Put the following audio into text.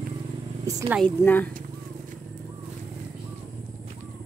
Slide na.